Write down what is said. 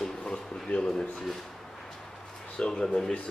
Розподілені всі. Все вже на місці.